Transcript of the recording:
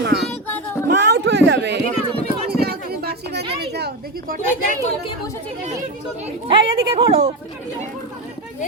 মা আউট হয়ে যাবে। এই এদিকে ঘোরো।